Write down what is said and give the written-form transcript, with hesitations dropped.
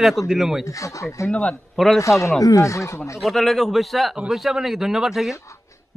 হাতত দিলোঁ মই। ধন্যবাদ। ভৰালি চাহ বনাওঁ। গৈ আছো বনাই। গোটেইলৈকে শুভেচ্ছা, শুভেচ্ছা মানে কি, ধন্যবাদ থাকিল।